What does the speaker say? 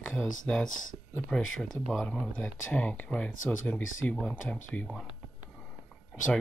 Because that's the pressure at the bottom of that tank, right? So it's going to be C1 times V1. I'm sorry,